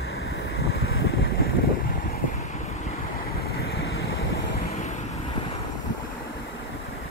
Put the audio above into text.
(no speech)